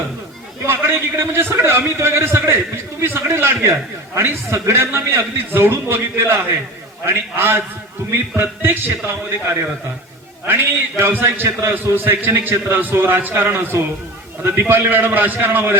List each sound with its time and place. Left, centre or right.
0.6 s a man's voice: right